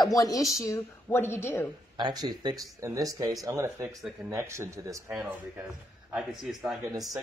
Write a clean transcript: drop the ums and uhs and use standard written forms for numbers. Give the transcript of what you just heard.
One issue, what do you do? I actually fixed, in this case, I'm going to fix the connection to this panel because I can see it's not getting a signal.